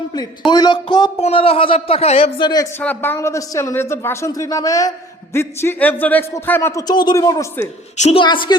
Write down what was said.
Complete. 2,15,000 টাকা FZX, সারা Bangladesh challenge. FZ version 3 নামে দিচ্ছি। FZX কোথায়? মাত্র চৌধুরী মোটরসে। শুধু আজকে।